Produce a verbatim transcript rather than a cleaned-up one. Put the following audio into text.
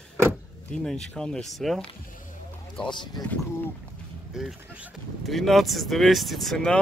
Գինը ինչքան էր սրա? տասներեք երկու։ тринадцать двести цена.